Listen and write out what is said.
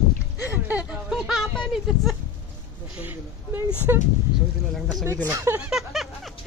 মাথায় নিতেছে। দেখছো? ছবি তুলো, ল্যাংটা ছবি তুলো।